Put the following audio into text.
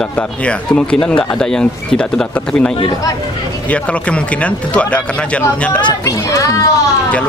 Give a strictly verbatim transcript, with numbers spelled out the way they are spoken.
Daftar. Ya. Kemungkinan nggak ada yang tidak terdaftar tapi naik gitu? Ya, kalau kemungkinan tentu ada karena jalurnya tidak satu. Hmm. Jalur.